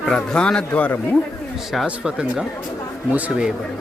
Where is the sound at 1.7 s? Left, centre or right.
Centre.